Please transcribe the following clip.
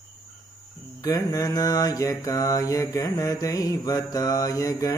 गणनायकाय गणदैवताय।